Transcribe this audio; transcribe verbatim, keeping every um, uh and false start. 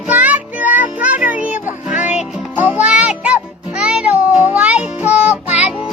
สามเดือนเขาได้รีบให้เพราะว่าจะให้เราไว้โทกัน